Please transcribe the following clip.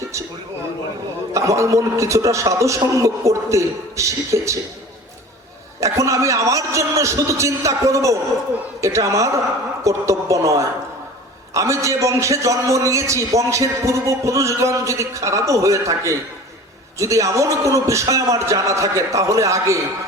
আমার মন কিছুটা সাধুসঙ্গ করতে শিখেছে। এখন আমি আমার জন্য শুধু চিন্তা করব, এটা আমার কর্তব্য নয়। আমি যে বংশে জন্ম নিয়েছি, বংশের পূর্বপুরুষগণ যদি খারাপও হয়ে থাকে, যদি এমন কোনো বিষয় আমার জানা থাকে, তাহলে আগে